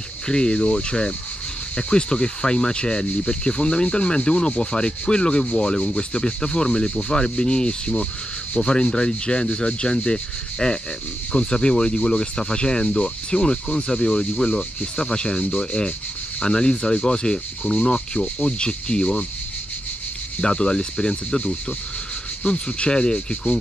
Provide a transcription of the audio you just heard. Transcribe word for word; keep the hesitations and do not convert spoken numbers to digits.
Credo, cioè, è questo che fa i macelli, perché fondamentalmente uno può fare quello che vuole con queste piattaforme, le può fare benissimo, può fare entrare gente se la gente è consapevole di quello che sta facendo. Se uno è consapevole di quello che sta facendo e analizza le cose con un occhio oggettivo, dato dall'esperienza e da tutto, non succede che comunque